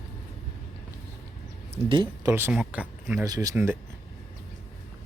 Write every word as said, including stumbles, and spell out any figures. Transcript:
ఇది తులసి మొక్క ఇందాక చూసింది.